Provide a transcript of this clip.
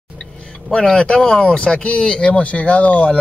Bueno, estamos aquí, hemos llegado a la